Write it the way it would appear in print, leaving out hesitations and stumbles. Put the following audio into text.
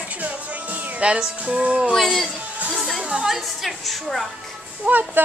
Over here. That is cool. What is this? Is a monster truck. What the?